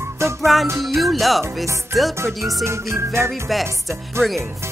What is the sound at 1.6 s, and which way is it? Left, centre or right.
Speech, right.